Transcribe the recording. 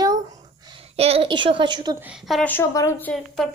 Я еще хочу тут хорошо оборудовать.